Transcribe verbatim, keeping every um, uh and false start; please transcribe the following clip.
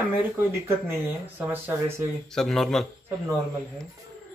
मेरी कोई दिक्कत नहीं है, समस्या वैसे ही सब नॉर्मल, सब नॉर्मल है।